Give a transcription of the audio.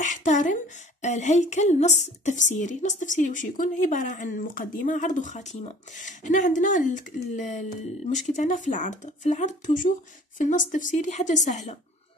احترم الهيكل نص تفسيري. نص تفسيري وش يكون؟ عبارة عن مقدمة، عرض وخاتمة. هنا عندنا المشكل تاعنا في العرض. في العرض toujours في النص التفسيري حاجة سهلة.